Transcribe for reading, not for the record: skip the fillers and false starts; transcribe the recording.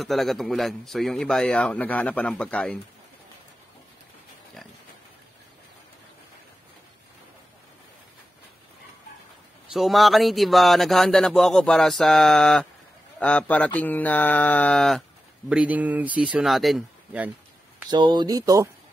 Talaga itong ulan. So yung iba ay naghahanap pa ng pagkain. Yan. So mga kanitive, naghahanda na po ako para sa parating na breeding season natin. Yan. So dito,